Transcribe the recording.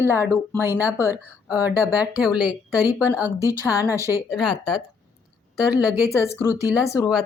लाडू महिनाभर डब्यात ठेवले तरी पण अगदी छान असे राहतात. तर लगेचच कृतीला सुरुवात.